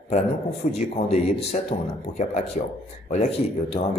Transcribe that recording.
Para não confundir com aldeído e cetona, porque aqui, ó, olha aqui, eu tenho um